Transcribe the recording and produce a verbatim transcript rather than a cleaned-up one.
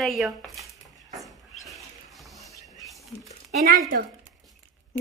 Yo. En alto.